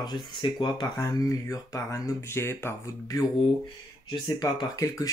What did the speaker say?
Je ne sais quoi, par un mur, par un objet, par votre bureau, je sais pas, par quelque